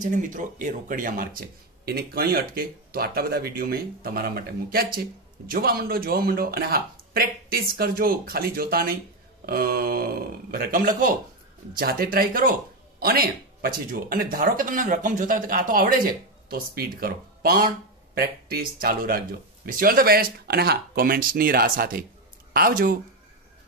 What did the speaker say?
છે ને મિત્રો, એ રોકડિયા માર્ક છે. એને કંઈ અટકે તો આટલા બધા વિડીયો મેં તમારા માટે મૂક્યા જ છે. જોવા માંડો, જોવા માંડો અને હા, પ્રેક્ટિસ કરજો, ખાલી જોતા નહીં. રકમ લખો, જાતે ટ્રાય કરો અને પછી જુઓ. અને ધારો કે તમને રકમ જોતા હોય તો આ તો આવડે છે, તો સ્પીડ કરો, પણ પ્રેક્ટિસ ચાલુ રાખજો. Wish you all the best અને હા, કોમેન્ટ્સની રાહ સાથે આવજો.